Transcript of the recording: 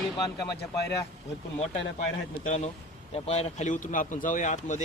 बांधकामाच्या पायऱ्या भरपूर मोठ्या पायऱ्या आहेत मित्रांनो. त्या पायऱ्या खाली उतरून आपण जाऊया आतमध्ये.